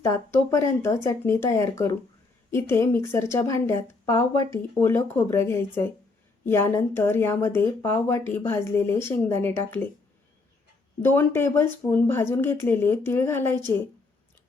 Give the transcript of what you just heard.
तोपर्यंत चटणी तयार करू. इथे मिक्सरच्या भांड्यात पाववाटी ओलं खोबरं घ्यायचं आहे. यानंतर यामध्ये पाववाटी भाजलेले शेंगदाणे टाकले. 2 टेबलस्पून भाजून घेतलेले तीळ घालायचे.